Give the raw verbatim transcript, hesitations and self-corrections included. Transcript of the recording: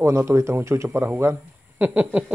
¿O no tuviste un chucho para jugar?